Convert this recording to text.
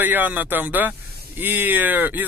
Постоянно там, да, и